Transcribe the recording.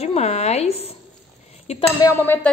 Demais. E também é o momento da